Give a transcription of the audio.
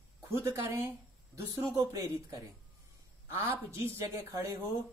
खुद करें, दूसरों को प्रेरित करें। आप जिस जगह खड़े हो।